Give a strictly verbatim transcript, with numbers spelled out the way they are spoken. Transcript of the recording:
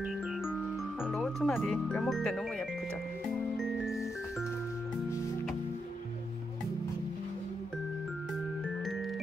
로즈마리 묘목대 너무 예쁘죠?